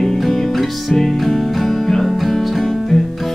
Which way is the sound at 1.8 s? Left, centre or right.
Centre.